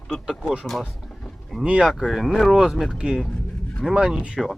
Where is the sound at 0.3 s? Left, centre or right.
Centre.